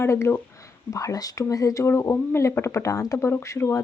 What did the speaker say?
ಮಾಡಿದ್ಲು. ಬಹಳಷ್ಟು ಮೆಸೇಜ್ಗಳು ಒಮ್ಮೆಲೆ ಪಟಪಟ ಅಂತ ಬರೋಕೆ ಶುರುವಾದವು.